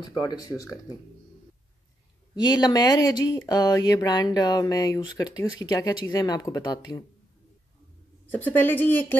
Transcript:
से products use करती हूँ। ये लमेर है जी, ये ब्रांड मैं यूज़ करती हूँ। इसकी क्या क्या चीज़ें हैं मैं आपको बताती हूँ। सबसे पहले जी ये।